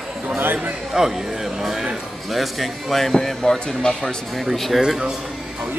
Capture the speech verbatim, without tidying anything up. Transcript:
You doing all right, man? Oh yeah, man. Blessed, can't complain, man. Bartending my first event. Appreciate it. Oh,